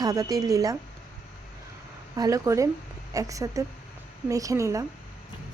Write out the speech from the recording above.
সাদা তেল দিলাম, ভালো করে একসাথে মেখে নিলাম।